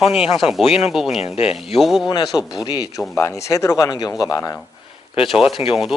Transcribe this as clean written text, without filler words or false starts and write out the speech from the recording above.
천이 항상 모이는 부분이 있는데 이 부분에서 물이 좀 많이 새 들어가는 경우가 많아요. 그래서 저 같은 경우도.